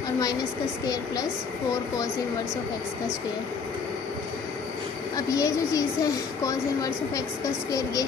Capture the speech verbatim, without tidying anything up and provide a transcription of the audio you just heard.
और माइनस का square plus four cos inverse of x का स्क्वायर। अब ये जो चीज़ है cos inverse of x का स्क्वायर, ये।